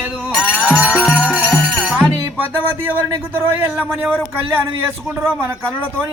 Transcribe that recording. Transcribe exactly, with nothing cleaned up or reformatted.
కానీ పద్మావతి ఎవరు నెగ్గుతారో, ఎల్లమ్మని ఎవరు కళ్యాణం చేసుకుంటారో మన కళ్ళతో.